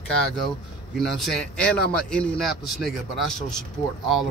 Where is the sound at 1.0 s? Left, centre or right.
Centre.